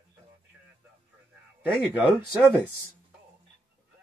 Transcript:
There you go. Service.